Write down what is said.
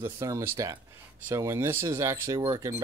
The thermostat. So when this is actually working.